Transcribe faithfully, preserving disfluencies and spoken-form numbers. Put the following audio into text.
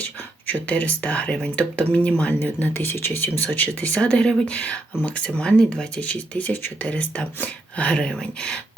чотириста гривень. Тобто мінімальний тисяча сімсот шістдесят гривень, а максимальний двадцять шість тисяч чотириста гривень.